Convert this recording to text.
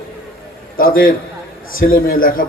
তাদের ছেলে মেয়ে লেখা।